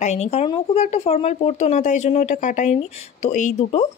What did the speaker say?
কারণ ও খুব একটা ফর্মাল পরতো না, তাই জন্য ওটা কাটাইনি। তো এই দুটো।